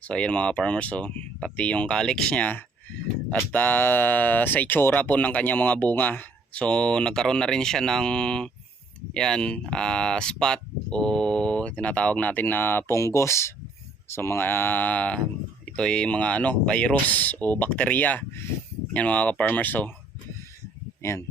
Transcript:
So ayan mga farmers, oh, pati yung calyx niya at sa itsura po ng kanyang mga bunga. So nagkaroon na rin siya ng yan spot o tinatawag natin na fungus. So mga ito ay mga virus o bakterya. Yan mga ka-farmers, so yan.